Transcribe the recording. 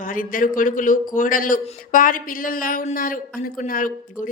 వారిద్దరు కొడుకులు కోడళ్ళు వారి పిల్లల్లా ఉన్నారు అనుకున్నారు. గుడి.